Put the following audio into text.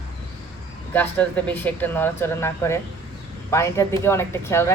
গাছটা যাতে বেশি একটা নড়াচড়া না করে। পানিটার দিকে অনেকটা খেয়াল।